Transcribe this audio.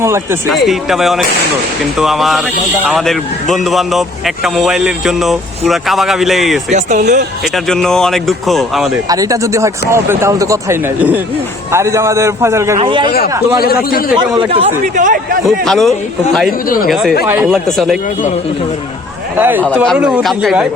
কেমন লাগতেছে? আজকে ঈদটা ভাই অনেক সুন্দর, কিন্তু আমাদের বন্ধু বান্ধব একটা মোবাইলের জন্য পুরো কাবাকাবি লেগে গেছে, এটার জন্য অনেক দুঃখ আমাদের। আর এটা যদি হয় খাওয়া তাহলে তো কথাই নাই। আর এই যে আমাদের ফয়সাল কাকু, তোমার কাছে আজকে ঈদটা কেমন লাগতেছে? খুব ভালো, খুব ফাইন, ঠিক আছে, ভালো লাগতেছে অনেক। এই, তোমার অনুভূতি কি ভাই?